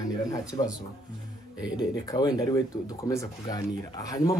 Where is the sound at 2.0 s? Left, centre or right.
Centre.